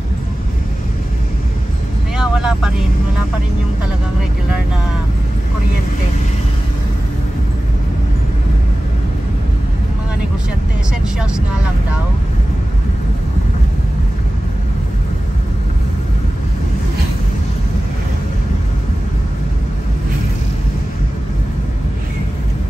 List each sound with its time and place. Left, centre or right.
2.1 s vehicle: centre